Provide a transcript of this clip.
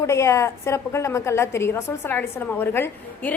உடைய சிறப்புகள் நமக்கெல்லாம் தெரியும். ரசூல் ஸல்லல்லாஹு அலைஹி வஸல்லம் அவர்கள்